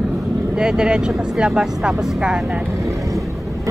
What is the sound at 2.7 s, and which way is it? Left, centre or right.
Vehicle, right.